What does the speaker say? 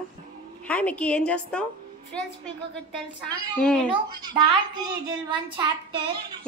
Hi Mickey, ఏం చేస్తున్నావు? Friends, మీకు ఒకటి తెలుసా? నేను dark riddle 1 chapter.